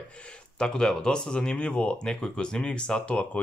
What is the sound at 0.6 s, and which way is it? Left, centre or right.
Speech, centre.